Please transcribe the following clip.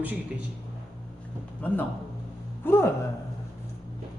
음식이 되지. 맞나? 그래.